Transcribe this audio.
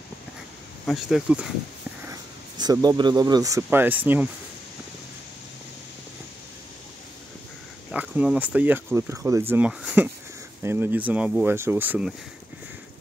Бачите, як тут все добре-добре засипає снігом. Так воно настає, коли приходить зима. А іноді зима буває ще восени.